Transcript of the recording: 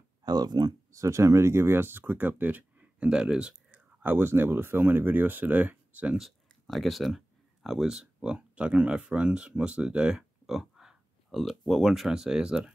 Hello everyone. So today I'm ready to give you guys this quick update, and that is, I wasn't able to film any videos today since, like I said, I was, well, talking to my friends most of the day. Well, what I'm trying to say is that